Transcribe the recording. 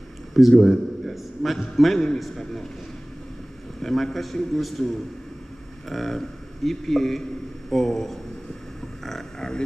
Please go ahead. Yes, my name is Kwabena, and my question goes to EPA or